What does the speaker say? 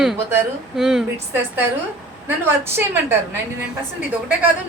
పోతారు, బిట్స్ తెస్తారు, నన్ను వర్క్ చేయమంటారు. 99% ఇది ఒకటే కాదు.